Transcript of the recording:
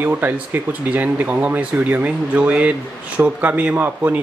वो टाइल्स के कुछ डिजाइन दिखाऊंगा मैं इस वीडियो में। जो ये शॉप का भी मैं आपको।